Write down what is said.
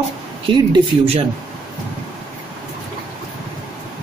heat diffusion.